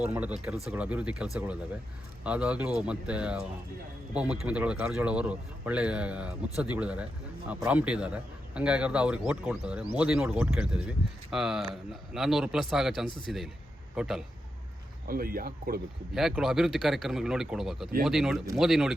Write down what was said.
ಅವ್ರು ಮಾಡಿರೋ ಕೆಲಸಗಳು, ಅಭಿವೃದ್ಧಿ ಕೆಲಸಗಳು ಇದ್ದಾವೆ. ಆದಾಗಲೂ ಮತ್ತು ಉಪಮುಖ್ಯಮಂತ್ರಿಗಳಾದ ಕಾರಜೋಳ ಅವರು ಒಳ್ಳೆಯ ಮುತ್ಸದ್ದಿಗಳಿದ್ದಾರೆ, ಪ್ರಾಂಪ್ಟ್ ಇದ್ದಾರೆ. ಹಂಗಾಗಿ ಅರ್ಧ ಅವ್ರಿಗೆ ಓಟ್ ಕೊಡ್ತಿದ್ದಾರೆ. ಮೋದಿ ನೋಡಿ ಓಟ್ ಕೇಳ್ತಿದ್ದೀವಿ. 400 ಪ್ಲಸ್ ಆಗೋ ಚಾನ್ಸಸ್ ಇದೆ ಇಲ್ಲಿ ಟೋಟಲ್. ಅಲ್ಲ, ಯಾಕೆ ಕೊಡಬೇಕು? ಯಾಕೆ ಅಭಿವೃದ್ಧಿ ಕಾರ್ಯಕ್ರಮಗಳು ನೋಡಿ ಕೊಡಬೇಕು. ಮೋದಿ ನೋಡಿ, ಮೋದಿ ನೋಡಿ.